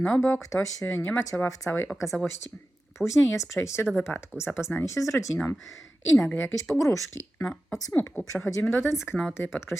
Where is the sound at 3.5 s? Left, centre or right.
Left.